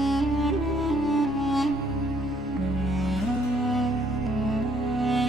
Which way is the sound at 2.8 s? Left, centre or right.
Centre.